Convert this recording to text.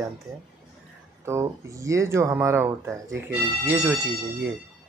जानते हैं। तो ये जो हमारा होता है, देखिए ये जो चीज़ है ये।